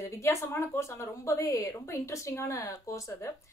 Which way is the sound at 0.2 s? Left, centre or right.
Left.